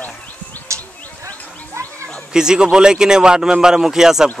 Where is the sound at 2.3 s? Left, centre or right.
Centre.